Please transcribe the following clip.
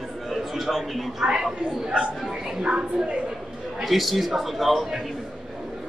सुझाव मिले जो आपको हेल्पफुल? किस चीज़ का सुझाव नहीं मिला?